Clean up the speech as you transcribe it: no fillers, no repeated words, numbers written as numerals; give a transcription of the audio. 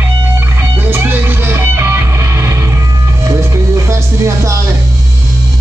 Delle splendide feste di Natale.